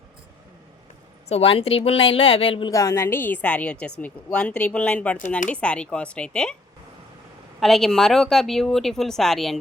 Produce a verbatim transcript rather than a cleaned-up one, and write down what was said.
So one triple నైన్లో అవైలబుల్గా ఉందండి ఈ శారీ వచ్చేసి మీకు. One triple nine పడుతుందండి శారీ కాస్ట్ అయితే. అలాగే మరొక బ్యూటిఫుల్ శారీ అండి.